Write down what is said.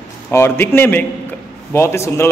और दिखने में बहुत ही सुंदर।